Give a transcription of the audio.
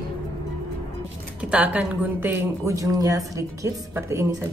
Kita akan gunting ujungnya sedikit seperti ini saja.